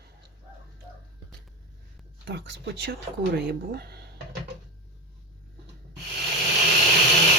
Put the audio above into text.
Так, спочатку рибу.